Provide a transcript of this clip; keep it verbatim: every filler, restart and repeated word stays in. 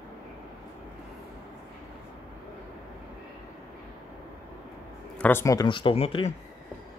Рассмотрим, что внутри.